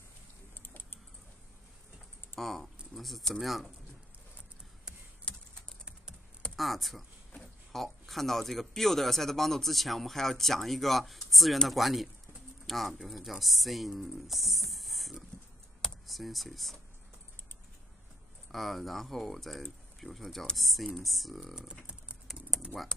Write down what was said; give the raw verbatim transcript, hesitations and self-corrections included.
啊，我们是怎么样？Art，好，看到这个 build asset bundle 之前，我们还要讲一个资源的管理啊，比如说叫 scenes，scenes，啊，然后再比如说叫 scenes one。